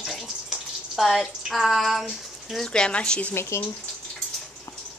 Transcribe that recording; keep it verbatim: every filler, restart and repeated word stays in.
But um, this is Grandma. She's making.